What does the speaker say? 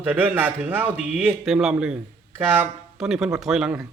จะเดินหน้าถึงเฮาดี เต็มลำเลย ครับ ตอนนี้เพิ่นว่าถอยหลัง